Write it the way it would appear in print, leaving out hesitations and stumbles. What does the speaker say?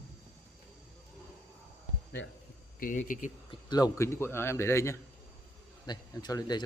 Đây, cái lồng kính của em để đây nhé. Đây, em cho lên đây cho.